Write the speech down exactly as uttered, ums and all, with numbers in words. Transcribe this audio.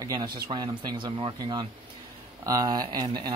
Again, it's just random things I'm working on. Uh, and, and